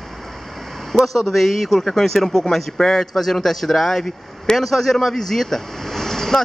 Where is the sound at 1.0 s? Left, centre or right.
Centre.